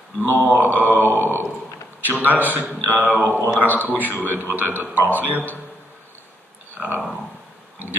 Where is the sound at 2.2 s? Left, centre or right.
Right.